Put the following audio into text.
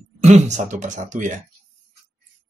Satu persatu ya.